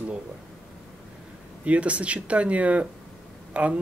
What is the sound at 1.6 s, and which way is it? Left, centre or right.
Speech, right.